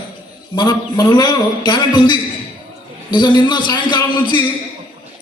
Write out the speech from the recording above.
మనలో టాలెంట్ ఉంది. నిజం, నిన్న సాయంకాలం నుంచి.